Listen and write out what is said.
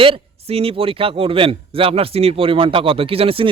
চিনি পরীক্ষা করবেন যে আপনার চিনির পরিমাণটা কত, কি জানি চিনি।